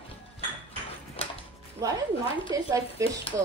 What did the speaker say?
Why does mine taste like fish?